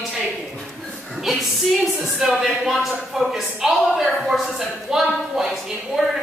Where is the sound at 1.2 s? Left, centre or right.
Centre.